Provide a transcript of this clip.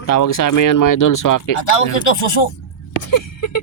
Tawag sa amin yan mga idol, swaki. Ang tawag dito, suso.